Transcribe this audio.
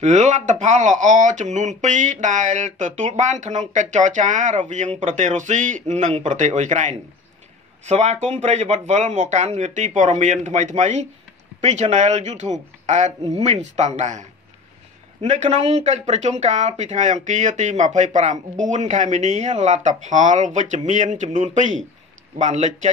លទ្ធផលល្អចំនួន2ដែលទទួលបានក្នុងកិច្ចចរចារវាងប្រទេសរុស្ស៊ីនិងប្រទេសអ៊ុយក្រែន។ ស្វាគមន៍ប្រិយមិត្តវិលមកកាន់នាទីព័ត៌មានថ្មីៗពី Channel YouTube Admin Standard។ នៅក្នុងកិច្ចប្រជុំកាលពីថ្ងៃអង្គារទី29ខែមីនា លទ្ធផលវិជ្ជមានចំនួន2បានលេចចេញ។